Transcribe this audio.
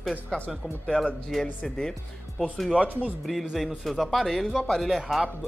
Especificações como tela de LCD, possui ótimos brilhos aí nos seus aparelhos, o aparelho é rápido,